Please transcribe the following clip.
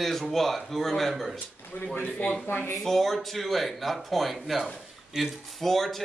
Is what? Who remembers? Would it be 4.8? 4 to 8, not point, no. It's 4 to